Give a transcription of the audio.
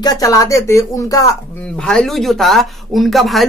चलाते थे उनका वैल्यू जो था, उनका वैल्यू।